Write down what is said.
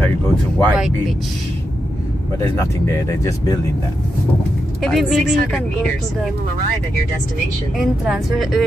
You go to White Beach. But there's nothing there. They're just building that. Maybe you can go to the you will arrive at your destination. Entrance.